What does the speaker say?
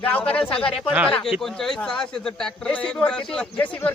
गावकऱ्यांना सांगा, रेकॉर्ड करा. 39 600 ट्रॅक्टर. जेसीबी वर किती, जेसीबी वर?